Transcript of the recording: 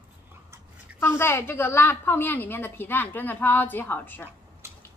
放在这个辣泡面里面的皮蛋真的超级好吃。